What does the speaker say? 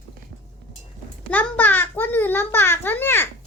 ลำบากคนอื่นลำบากแล้วเนี่ย